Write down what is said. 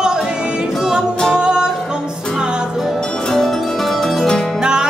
Do amor consumado.